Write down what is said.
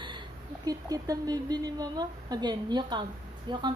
Cute-cute ang baby ni Mama. Again, you count. You count.